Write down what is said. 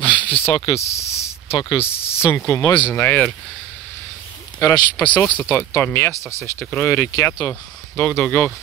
Visokius tokius sunkumus, žinai, ir aš pasiilgstu to miestuose, iš tikrųjų reikėtų daug daugiau.